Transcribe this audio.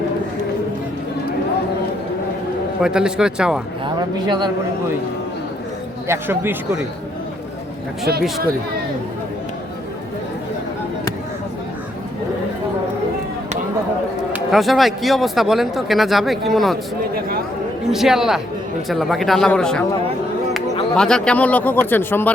45 করে চাওয়া। আমরা 20,000 করে কই, 120 করে। 120 করে। কাউসার ভাই, কি অবস্থা বলেন তো, কেনা যাবে কি মনে হচ্ছে? ইনশাল্লাহ। ইনশাল্লাহ, বাকিটা আল্লাহ ভরসা। বাজার কেমন লক্ষ্য করছেন সোমবার?